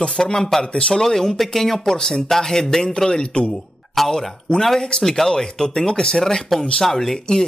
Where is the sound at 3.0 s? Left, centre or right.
Left.